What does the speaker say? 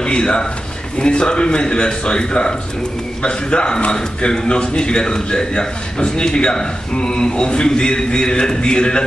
Vita inesorabilmente verso il dramma, che non significa tragedia, non significa un film di